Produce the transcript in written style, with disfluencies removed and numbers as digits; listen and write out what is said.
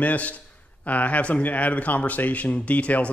Missed, have something to add to the conversation, details.